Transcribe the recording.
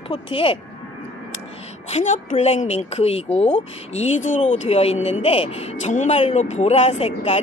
포트에 환엽 블랙밍크이고 이두로 되어 있는데 정말로 보라 색깔.